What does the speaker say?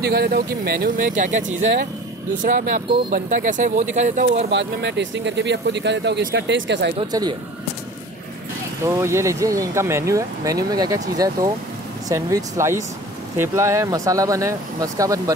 दिखा देता हूँ कि मेन्यू में क्या क्या चीज़ें हैं। दूसरा मैं आपको बनता कैसा है वो दिखा देता हूँ और बाद में मैं टेस्टिंग करके भी आपको दिखा देता हूँ कि इसका टेस्ट कैसा है। तो चलिए, तो ये लीजिए, ये इनका मेन्यू है। मेन्यू में क्या क्या चीज़ है, तो सैंडविच, स्लाइस, थेपला है, मसाला बन है, मस्का बन।